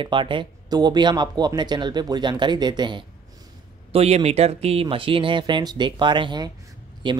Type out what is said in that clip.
Part है, तो वो भी हम आपको अपने चैनल पे पूरी जानकारी देते हैं। तो ये मीटर की मशीन है फ्रेंड्स, देख पा रहे हैं। ये।